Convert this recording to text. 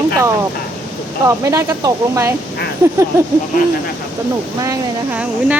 ต้องตอบ ถูก ตอบไม่ได้ก็ตกลงไป ถูกต้องประมาณนั้นนะครับ สนุกมากเลยนะคะอุ้ยน่า